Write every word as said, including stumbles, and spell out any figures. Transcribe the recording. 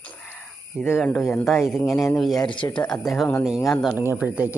ഇത് കണ്ടു, എന്താ ഇതിങ്ങനെയെന്ന് വിചാരിച്ചിട്ട് അദ്ദേഹം അങ്ങ് നീങ്ങാൻ തുടങ്ങിയപ്പോഴത്തേക്കും.